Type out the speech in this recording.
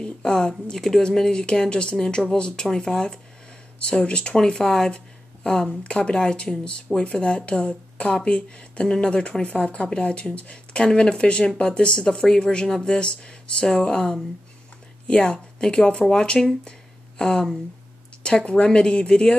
You can do as many as you can, just in intervals of 25. So just 25, copy to iTunes. Wait for that to copy, then another 25, copy to iTunes. It's kind of inefficient, but this is the free version of this. So, yeah, thank you all for watching. TechRemedy video.